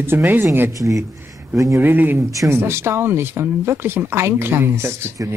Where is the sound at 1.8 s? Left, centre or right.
Right.